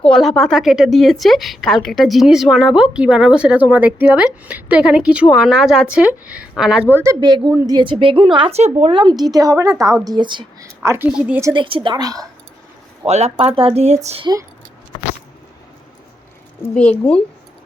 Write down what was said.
কলা পাতা কেটে দিয়েছে। কালকে একটা জিনিস বানাবো, কি বানাবো সেটা তোমরা দেখতে পাবে। তো এখানে কিছু আনাজ আছে, আনাজ বলতে বেগুন দিয়েছে, বেগুন আছে বললাম দিতে হবে না, তাও দিয়েছে। আর কি কি দিয়েছে দেখছি, দাঁড়াও। কলা পাতা দিয়েছে, বেগুন।